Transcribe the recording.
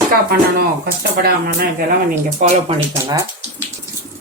பண்ணணும், கஷ்டப்படாமனா இதெல்லாம் நீங்கள் ஃபாலோ பண்ணிக்கோங்க.